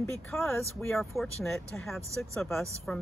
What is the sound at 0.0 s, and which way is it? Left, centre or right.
Speech, centre.